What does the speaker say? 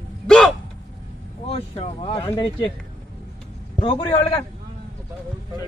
गो। ओ शाबाश। जान दे नीचे। रोक उरी, होल्ड कर।